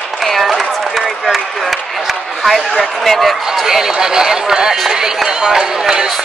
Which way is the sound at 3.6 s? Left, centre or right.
Centre.